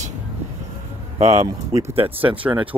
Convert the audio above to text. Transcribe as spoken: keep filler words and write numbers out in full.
Um, we put that sensor in. I told